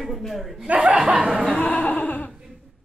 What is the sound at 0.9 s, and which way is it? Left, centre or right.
Speech, centre.